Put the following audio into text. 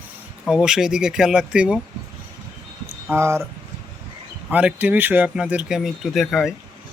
অবশ্যই এদিকে খেয়াল রাখতে হইব। আর আরেকটি বিষয় আপনাদেরকে আমি একটু দেখাই।